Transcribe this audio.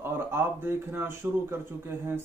और आप देखना शुरू कर चुके हैं।